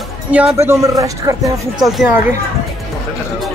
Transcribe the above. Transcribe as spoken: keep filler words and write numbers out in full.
यहाँ पे दो मिनट रेस्ट करते हैं, फिर चलते हैं आगे।